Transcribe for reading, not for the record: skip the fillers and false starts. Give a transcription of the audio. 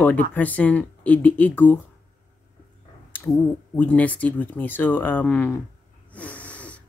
For the person, the ego who witnessed it with me. So.